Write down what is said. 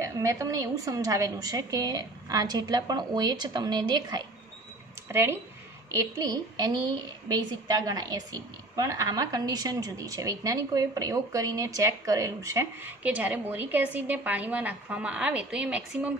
મેં તમને એવું સમજાવેલું છે કે આ જેટલા પણ OH તમને દેખાય, રેડી, એટલી એની બેઝિકતા ગણાય એસિડની. પણ આમાં કન્ડિશન જુદી છે. વૈજ્ઞાનિકોએ પ્રયોગ કરીને ચેક કરેલું છે કે જ્યારે બોરિક એસિડને પાણીમાં નાખવામાં આવે તો એ મેક્સિમમ